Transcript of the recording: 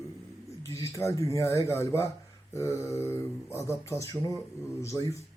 Dijital dünyaya galiba adaptasyonu zayıf.